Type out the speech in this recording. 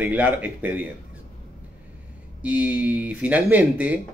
Arreglar expedientes. Y finalmente,